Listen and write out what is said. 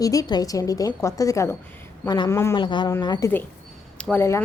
ఇది ట్రై చేయండి. ఇదేం కొత్తది కాదు, మన అమ్మమ్మల కాలం నాటిదే. వాళ్ళు ఎలా.